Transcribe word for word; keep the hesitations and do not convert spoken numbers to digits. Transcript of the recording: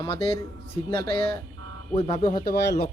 আমাদের সিগন্যালটা ওইভাবে হয়তো বা লক্ষ্য।